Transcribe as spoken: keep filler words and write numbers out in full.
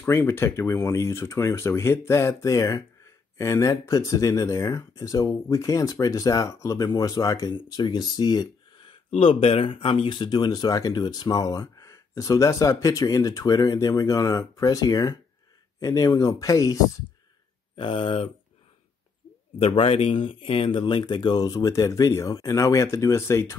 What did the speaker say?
Screen protector we want to use for Twitter. So we hit that there, and that puts it into there. And so we can spread this out a little bit more so I can, so you can see it a little better. I'm used to doing it so I can do it smaller. And so that's our picture into Twitter. And then we're gonna press here, and then we're gonna paste, uh, the writing and the link that goes with that video. And all we have to do is say